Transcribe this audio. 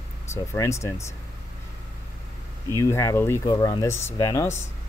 So for instance, you have a leak over on this Vanos.